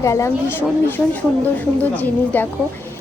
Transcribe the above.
গেলাম, ভীষণ ভীষণ সুন্দর সুন্দর জিনিস দেখো।